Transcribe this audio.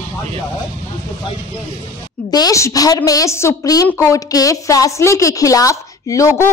देश भर में सुप्रीम कोर्ट के फैसले के खिलाफ लोगों।